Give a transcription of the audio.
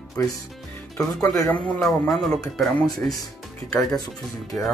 Pues entonces cuando llegamos a un lavamanos lo que esperamos es que caiga suficiente